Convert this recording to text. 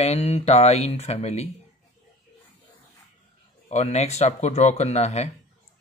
Pentyne family. और next आपको draw करना है।